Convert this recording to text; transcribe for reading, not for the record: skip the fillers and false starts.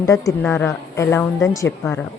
తిన్నారా, ఎలా ఉందని చెప్పారా?